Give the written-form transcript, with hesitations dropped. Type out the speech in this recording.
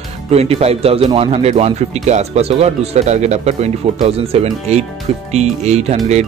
25,100 150 के आसपास होगा और दूसरा टारगेट आपका 24,700 850 800।